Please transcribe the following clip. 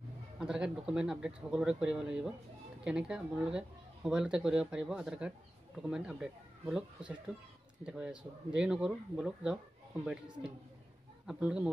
আধাৰ card document update সকলোৰে কৰিব লাগিব। কেনেকৈ আপোনালোকে মোবাইলতে কৰিব পাৰিব আধাৰ card document update, ব'লক প্ৰচেছটো দেখুৱাই আছোঁ। দেৰি নকৰোঁ, ব'লক যাওঁ কম্পিউটাৰ স্ক্ৰীণ। আপোনালোকে।